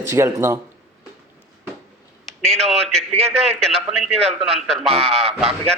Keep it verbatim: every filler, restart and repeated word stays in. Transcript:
చర్చికి వెళ్తున్నావు? నేను చర్చికి అయితే చిన్నప్పటి నుంచి వెళ్తున్నాను సార్. మా తాతగారు.